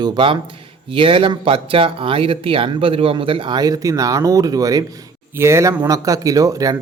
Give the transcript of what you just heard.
രൂപ. ഏലം പച്ച 1050 രൂപ മുതൽ 1400 രൂപ വരെയും. ഏലം ഉണക്ക കിലോ.